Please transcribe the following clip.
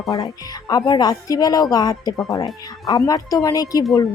করায়, আবার রাত্রিবেলাও গা হাত টেপা করায়। আমার তো মানে কি বলবো।